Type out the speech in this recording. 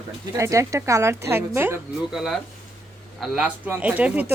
ঠিক আছে? এটা একটা কালার থাকবে, এটা ব্লু কালার। আর লাস্ট ওয়ান এটার ভিতর।